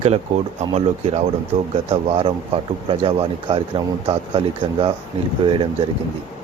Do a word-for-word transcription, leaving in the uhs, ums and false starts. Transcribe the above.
ఎన్నికల కోడ్ అమల్లోకి రావడంతో గత వారం పాటు ప్రజావాణి కార్యక్రమం తాత్కాలికంగా నిలిపివేయడం జరిగింది.